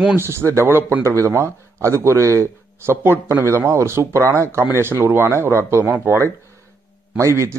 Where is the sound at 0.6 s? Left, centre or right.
Right.